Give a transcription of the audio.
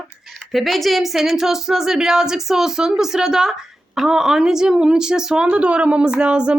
Pepeciğim, senin tostun hazır, birazcık soğusun. Bu sırada anneciğim, bunun içine soğan da doğramamız lazım.